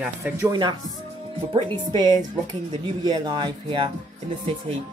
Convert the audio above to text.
Us. So join us for Britney Spears rocking the New Year live here in the city.